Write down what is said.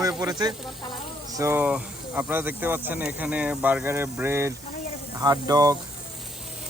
হয়ে পড়েছে। সো আপনারা দেখতে পাচ্ছেন এখানে বার্গারের bread, hot dog.